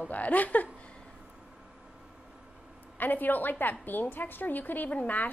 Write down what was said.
Good. And if you don't like that bean texture, you could even mash